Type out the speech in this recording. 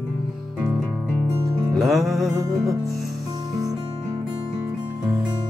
Love.